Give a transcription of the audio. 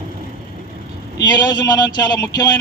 ఈరోజు మనం చాలా ముఖ్యమైన